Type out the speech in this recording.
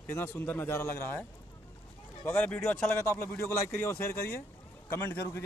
कितना सुंदर नज़ारा लग रहा है। तो अगर वीडियो अच्छा लगा तो आप लोग वीडियो को लाइक करिए और शेयर करिए, कमेंट जरूर कीजिए।